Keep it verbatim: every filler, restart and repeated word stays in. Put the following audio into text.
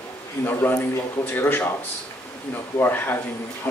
you know, running local tailor shops, you know, who are having.